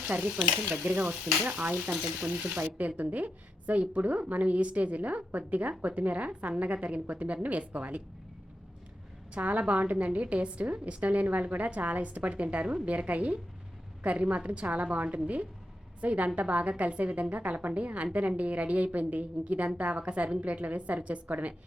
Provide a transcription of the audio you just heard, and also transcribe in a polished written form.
Curry కొంచెం దగ్గరగా వస్తుంది, ఆయిల్ కంటెంట్ కొంచెం పైకి తేలుతుంది. సో ఇప్పుడు మనం ఈ స్టేజ్లో కొద్దిగా కొత్తిమీర, సన్నగా తరిగిన కొత్తిమీరని వేసుకోవాలి. చాలా బాగుంటుందండి టేస్ట్. ఇష్టం లేని వాళ్ళు కూడా చాలా ఇష్టపడి తింటారు. బీరకాయ కర్రీ మాత్రం చాలా బాగుంటుంది. సో ఇదంతా బాగా కలిసే విధంగా కలపండి. అంతేనండి, రెడీ అయిపోయింది. ఇంక ఇదంతా ఒక సర్వింగ్ ప్లేట్లో వేసి సర్వ్ చేసుకోవడమే.